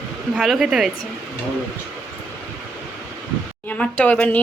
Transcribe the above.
ভালো খেতে হয়েছে। ভালো লাগছে। আমারটাও এবার নিয়ে।